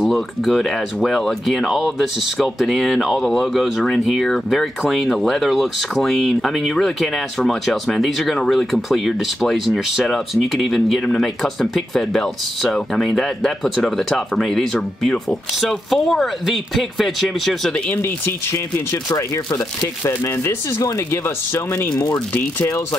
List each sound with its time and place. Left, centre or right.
0.0 s speech: centre
17.9 s speech: left
19.1 s speech: left